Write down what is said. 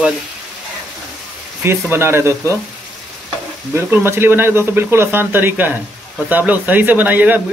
Fish बना रहे दोस्तों, बिल्कुल मछली बनाए दोस्तों, बिल्कुल आसान तरीका है, बस आप लोग सही से बनाइएगा।